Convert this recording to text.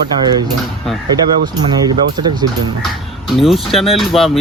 রয়েছে। এটা ব্যবস্থা, মানে এই ব্যবস্থাটা কিসের জন্য? নিউজ চ্যানেল বা।